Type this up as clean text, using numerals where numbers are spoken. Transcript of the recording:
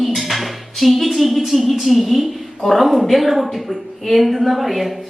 ചീകി ചീകി ചീകി ചീകി കുറെ മുടി അങ്ങോട്ട് പൊട്ടിപ്പോയി. എന്തെന്നാ പറയാ.